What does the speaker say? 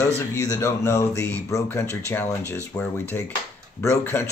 Those of you that don't know, the Bro Country Challenge is where we take Bro Country.